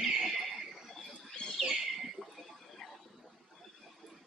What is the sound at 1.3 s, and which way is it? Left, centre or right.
Bird, centre.